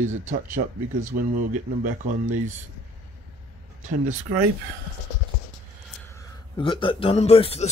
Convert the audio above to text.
These are touch up because when we were getting them back on, these tend to scrape. We've got that done on both the